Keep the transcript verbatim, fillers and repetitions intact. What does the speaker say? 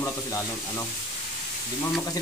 Muna to sila, ano, ano. Hindi mo naman kasi.